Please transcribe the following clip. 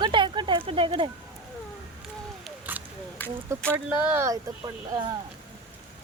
कुठे कुठे कुठे कुठे? इथं पडलं, इथं पडलं.